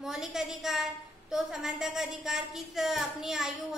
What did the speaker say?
मौलिक अधिकार तो समानता का अधिकार किस अपनी आयु।